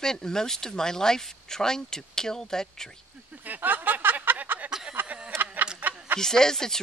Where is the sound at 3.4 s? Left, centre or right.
Right.